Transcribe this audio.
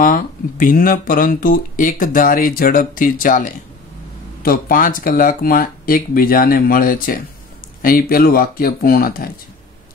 ભિન્ન પરંતુ એકધારી ઝડપથી ચાલે તો 5 કલાકમાં એકબીજાને મળે છે. અહીં પેલું વાક્ય પૂર્ણ થાય છે.